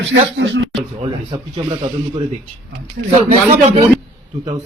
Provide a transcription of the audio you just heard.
Already সবকিছু আমরা তদন্ত করে দেখছি। 2000।